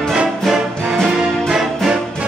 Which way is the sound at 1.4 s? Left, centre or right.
Centre.